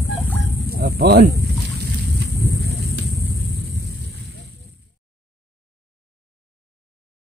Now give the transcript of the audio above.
Pon.